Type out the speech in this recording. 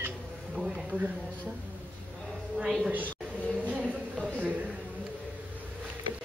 Bugün popü gün olsa.